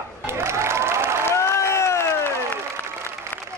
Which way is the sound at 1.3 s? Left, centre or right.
Left.